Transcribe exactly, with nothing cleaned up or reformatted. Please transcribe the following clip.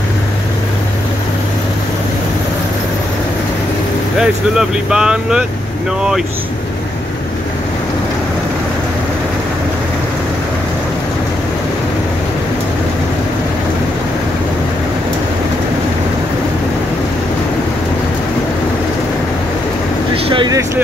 There's the lovely barn, look. Nice. Just show you this little.